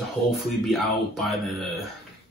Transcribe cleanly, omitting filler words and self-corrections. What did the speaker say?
Hopefully be out by the